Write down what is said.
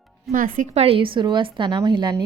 मासिक पाळी सुरू असताना महिलांनी.